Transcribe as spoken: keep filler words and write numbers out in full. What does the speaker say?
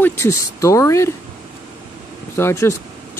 To store it. So I just